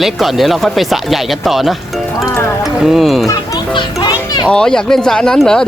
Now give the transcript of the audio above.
เล็กก่อนเดี๋ยวเราค่อยไปสระใหญ่กันต่อนะ อ๋ออยากเล่นสระนั้นเหรอ?